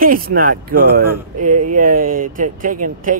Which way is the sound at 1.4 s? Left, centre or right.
Right.